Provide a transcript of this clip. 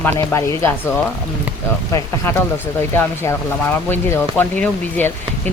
মানে বাড়ির গাছও কয়েকটা খাটল ধরছে, তো এটা আমি শেয়ার করলাম। আর আমার বোন দেখো কন্টিনিউ বীজের।